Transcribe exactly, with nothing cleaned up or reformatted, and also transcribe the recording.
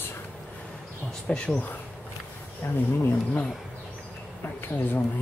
My special aluminium nut that goes on.